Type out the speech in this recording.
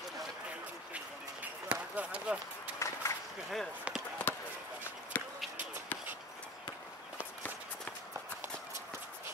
Hands up, hands up. Good hands.